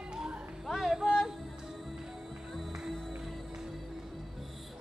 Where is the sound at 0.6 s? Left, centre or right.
Centre.